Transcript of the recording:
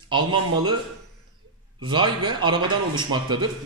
Alman malı ray ve arabadan oluşmaktadır.